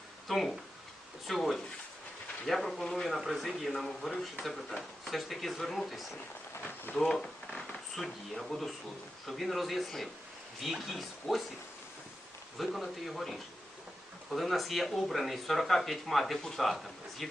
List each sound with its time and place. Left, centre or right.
0.3 s speech: centre
6.6 s speech: left
7.2 s speech: centre
12.5 s speech: centre